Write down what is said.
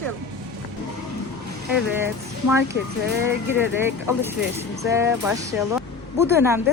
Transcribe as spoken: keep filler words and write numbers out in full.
Evet, markete girerek alışverişimize başlayalım. Bu dönemde